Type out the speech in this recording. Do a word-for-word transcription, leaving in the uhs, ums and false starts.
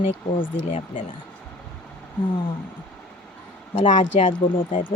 एक पोज दिले आपल्याला. हां, मला आजी आत बोलवत आहेत.